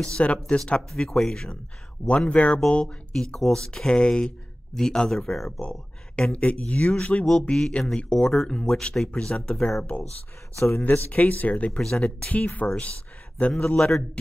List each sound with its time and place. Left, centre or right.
0.0 s speech: centre
2.0 s speech: centre
5.6 s speech: centre
10.8 s speech: left; by 14.0 s centre